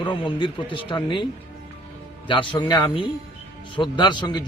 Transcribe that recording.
কোনো মন্দির প্রতিষ্ঠান নেই যার সঙ্গে আমি শ্রদ্ধার সঙ্গে।